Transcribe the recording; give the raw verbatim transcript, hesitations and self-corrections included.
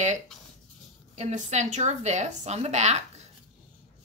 It in the center of this on the back.